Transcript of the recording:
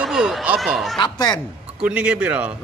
Bu, apa? Kapten. Kuningnya piro?